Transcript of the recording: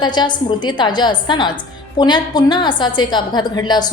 स्मृती ताज्या असतानाच पुण्यात पुन्हा असाच एक अपघात घडला.